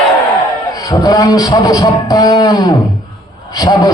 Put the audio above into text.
সুতরাং সাধু সাবধান, সাধু।